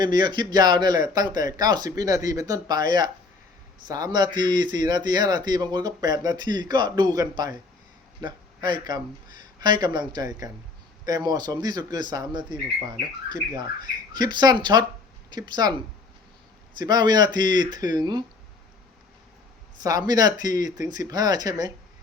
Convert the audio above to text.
ไม่มีก็คลิปยาวนี่แหละ ตั้งแต่ 90 วินาทีเป็นต้นไปอ่ะ3 นาที 4 นาที 5 นาที บางคนก็ 8 นาทีก็ดูกันไป นะให้กำลังใจกัน แต่เหมาะสมที่สุดคือ 3 นาทีกว่าๆนะคลิปยาว คลิปสั้น short คลิปสั้น 15 วินาทีถึง 3 วินาทีถึง 15 ใช่ไหม